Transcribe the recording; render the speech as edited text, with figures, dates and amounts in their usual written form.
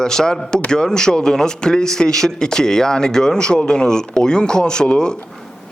Arkadaşlar, bu görmüş olduğunuz PlayStation 2, yani görmüş olduğunuz oyun konsolu.